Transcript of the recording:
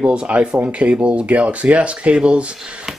iPhone cables, Galaxy S cables.